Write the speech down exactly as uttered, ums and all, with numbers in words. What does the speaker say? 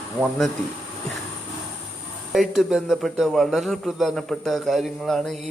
വന്നെത്തി. ആയിട്ട് ബന്ധപ്പെട്ട വളരെ പ്രധാനപ്പെട്ട കാര്യങ്ങളാണ് ഈ.